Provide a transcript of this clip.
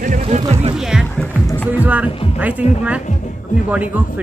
वो तो अभी भी है। सो इस बार I think मैं अपनी बॉडी को फिट।